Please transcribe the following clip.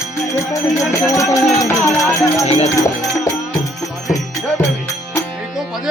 ఏం కాదు. స్వామి, మీకు పదే.